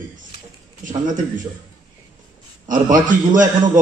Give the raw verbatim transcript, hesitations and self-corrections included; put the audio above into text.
সাংঘাতিক বিষয়। আর বাকিগুলো এখনো।